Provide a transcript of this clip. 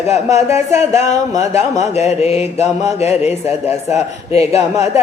க ம த ச த ம த ம க ரே க ம க ரே ச த ச ரே க ம த.